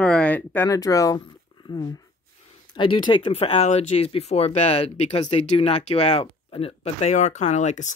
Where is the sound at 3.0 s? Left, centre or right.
Centre.